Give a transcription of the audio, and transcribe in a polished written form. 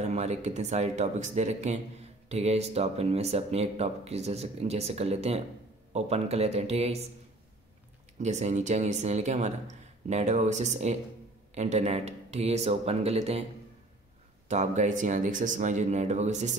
हमारे कितने सारे टॉपिक्स दे रखे हैं, ठीक है। तो आप इनमें से अपने एक टॉपिक जैसे कर लेते हैं, ओपन कर लेते हैं, ठीक है। जैसे नीचे आएंगे इसने लिखा हमारा network versus internet, ठीक है, इसे ओपन कर लेते हैं। तो आप गाइस यहाँ देख सकते हैं जो नेटवर्क वर्सेस।